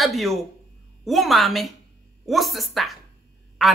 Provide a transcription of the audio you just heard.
Bio, wo maame, wo sister.